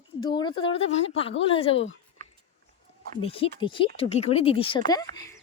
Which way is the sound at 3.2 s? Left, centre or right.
Centre.